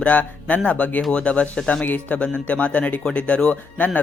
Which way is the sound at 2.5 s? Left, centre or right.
Left.